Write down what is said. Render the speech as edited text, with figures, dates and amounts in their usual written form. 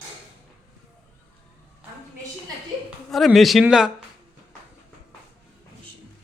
আমি কি মেশিন নাকি? আরে মেশিন না।